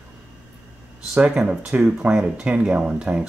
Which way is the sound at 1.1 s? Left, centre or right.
Centre.